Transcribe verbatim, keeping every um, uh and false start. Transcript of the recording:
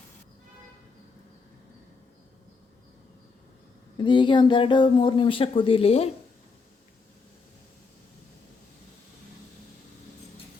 ಇದು ಹೀಗೆ ಒಂದೆರಡು ಮೂರು ನಿಮಿಷ ಕುದೀಲಿ.